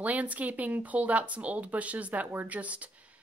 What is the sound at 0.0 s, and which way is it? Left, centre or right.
Speech, right.